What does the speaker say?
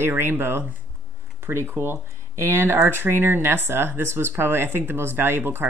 A rainbow. Pretty cool. And our trainer, Nessa. This was probably, I think, the most valuable card.